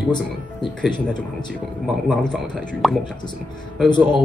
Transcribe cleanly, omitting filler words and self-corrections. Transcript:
为什么你可以现在就马上结婚？我马上就反问他一句：你的梦想是什么？他就说：哦。